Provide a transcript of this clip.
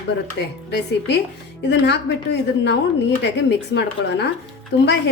ಬರುತ್ತೆ ರೆಸಿಪಿ. ಇದನ್ನು ಹಾಕಿಬಿಟ್ಟು ಇದನ್ನು ನಾವು ನೀಟಾಗಿ ಮಿಕ್ಸ್ ಮಾಡ್ಕೊಳ್ಳೋಣ. ತುಂಬ.